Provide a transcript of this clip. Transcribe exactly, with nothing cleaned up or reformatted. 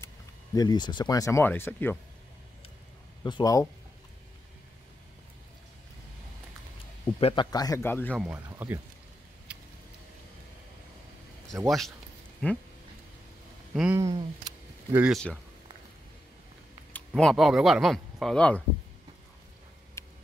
Delícia. Você conhece a amora? É isso aqui, ó. Pessoal, o pé tá carregado de amora. Aqui. Você gosta? Hum? Hum. Delícia. Vamos lá pra obra agora? Vamos? Falar da obra?